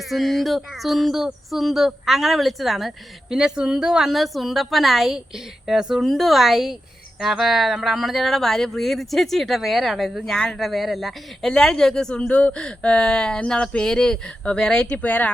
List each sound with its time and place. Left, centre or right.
0.1 s speech: centre
10.3 s speech: centre
10.6 s speech: centre